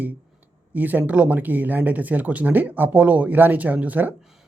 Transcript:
ఈ సెంటర్లో మనకి ల్యాండ్ అయితే సేల్కి వచ్చిందండి. అపోలో ఇరానీ చాయ్ చూసారా?